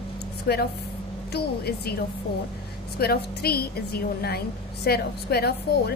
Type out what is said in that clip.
Square of 2 is 0, 4, square of 3 is 0, 9, square of 4.